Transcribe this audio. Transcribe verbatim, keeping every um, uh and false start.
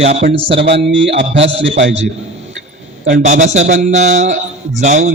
आपण सर्वांनी अभ्यासले पाहिजेत, कारण बाबासाहेबांना जाऊन.